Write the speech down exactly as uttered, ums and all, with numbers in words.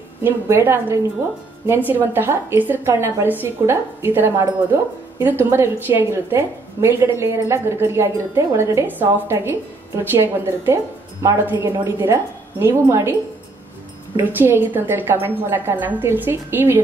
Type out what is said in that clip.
ನಿಮ್ಗೆ ಬೇಡ ಅಂದ್ರೆ ನೀವು ನೆನೆಸಿರುವಂತಹ ಹೆಸರು ಕಾಳನ್ನ ಬಳಸಿ ಕೂಡ ಈ ತರ ಮಾಡಬಹುದು. ಇದು ತುಂಬಾನೇ ರುಚಿಯಾಗಿರುತ್ತೆ. ಮೇಲ್ಗಡೆ ಲೇಯರ್ ಎಲ್ಲ ಗರ್ಗರಿಯಾಗಿರುತ್ತೆ, ಒಳಗಡೆ ಸಾಫ್ಟ್ ಆಗಿ ರುಚಿಯಾಗಿ ಬಂದಿರುತ್ತೆ. ಮಾಡೋದು ಹೇಗೆ ನೋಡಿದ್ದೀರಾ, ನೀವು ಮಾಡಿ ರುಚಿ ಹೇಗಿತ್ತು ಅಂತೇಳಿ ಕಮೆಂಟ್ ಮೂಲಕ ನಂಗೆ ತಿಳಿಸಿ. ಈ ವಿಡಿಯೋ.